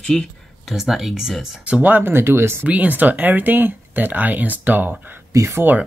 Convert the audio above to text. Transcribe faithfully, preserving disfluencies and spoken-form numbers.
G does not exist. So what I'm gonna do is reinstall everything that I installed before.